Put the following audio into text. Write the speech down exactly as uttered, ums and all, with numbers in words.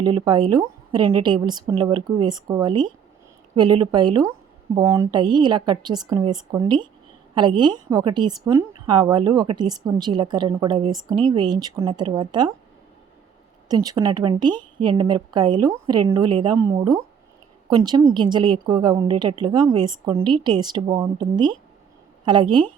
వెల్లుల్లిపాయలు రెండు టేబుల్ స్పూన్ల వరకు వేసుకోవాలి. వెల్లుల్లిపాయలు బాగుంటాయి, ఇలా కట్ చేసుకుని వేసుకోండి. అలాగే ఒక టీ స్పూన్ ఆవాలు, ఒక టీ స్పూన్ జీలకర్రను కూడా వేసుకుని వేయించుకున్న తర్వాత తుంచుకున్నటువంటి ఎండుమిరపకాయలు రెండు లేదా మూడు, కొంచెం గింజలు ఎక్కువగా ఉండేటట్లుగా వేసుకోండి, టేస్ట్ బాగుంటుంది. అలాగే.